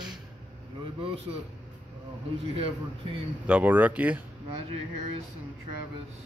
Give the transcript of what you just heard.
Joey Bosa. Who's he have for team? Double rookie. Najee Harris and Travis.